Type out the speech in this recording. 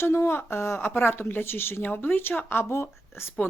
Апаратом для чищення обличчя або спонжем.